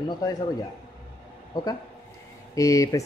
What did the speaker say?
No está desarrollada. ¿Ok?